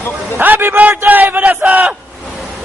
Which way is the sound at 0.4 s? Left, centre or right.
Right.